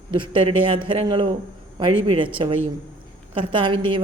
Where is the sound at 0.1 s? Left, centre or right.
Right.